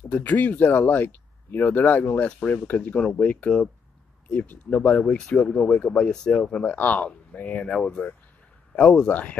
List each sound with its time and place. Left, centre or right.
0.1 s speech: left